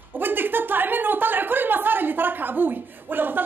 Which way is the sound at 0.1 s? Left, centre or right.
Right.